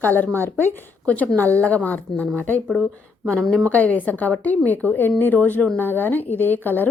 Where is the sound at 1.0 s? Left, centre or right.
Left.